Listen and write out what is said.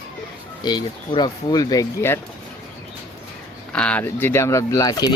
এই যে পুরো ফুল ব্যাক গিয়ার। আর যদি আমরা ব্ল্যাকের